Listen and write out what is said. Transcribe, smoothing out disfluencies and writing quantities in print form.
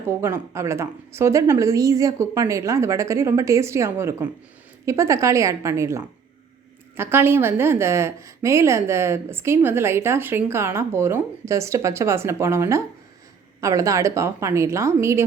போகணும், அவ்வளோதான். So that நம்மளுக்கு ஈஸியாக குக் பண்ணிடலாம். இந்த வடைக்கறி ரொம்ப டேஸ்டியாகவும் இருக்கும். இப்போ தக்காளி ஆட் பண்ணிடலாம். தக்காளியும் வந்து அந்த மேலே அந்த ஸ்கின் வந்து லைட்டாக ஷ்ரிங்க் ஆனால் போதும். ஜஸ்ட்டு பச்சை வாசனை போனவுடனே அவ்வளோதான், அடுப்பு ஆஃப் பண்ணிடலாம். மீடியம்.